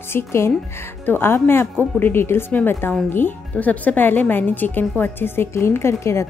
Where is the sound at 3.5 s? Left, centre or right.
Left.